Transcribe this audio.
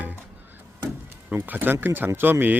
그럼 가장 큰 장점이